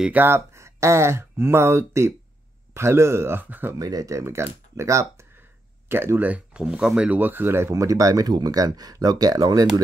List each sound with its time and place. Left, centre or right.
0.1 s speech: right
3.7 s speech: right
5.9 s speech: right
7.7 s speech: right